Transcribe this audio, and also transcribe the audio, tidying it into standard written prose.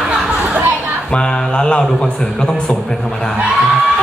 มาร้านเราดูคอนเสิร์ตก็ต้องโสดเป็นธรรมดานะครับ